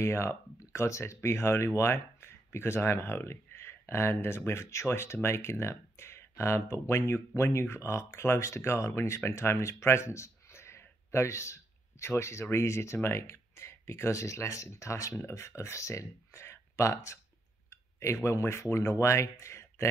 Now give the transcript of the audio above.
God says, be holy. Why? Because I am holy. And we have a choice to make in that. But when you are close to God, when you spend time in His presence, those choices are easier to make because there's less enticement of sin. But when we're falling away,